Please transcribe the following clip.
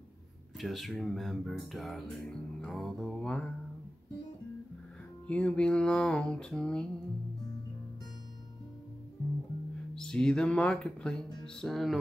Just remember, darling, all the while you belong to me. See the marketplace and